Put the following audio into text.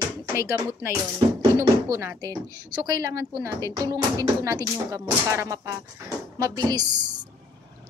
May gamot na yon, inumin po natin. So, kailangan po natin, tulungan din po natin yung gamot para mabilis.